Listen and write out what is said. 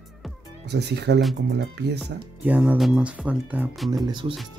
O sea, si jalan como la pieza. Ya nada más falta ponerle sus stickers.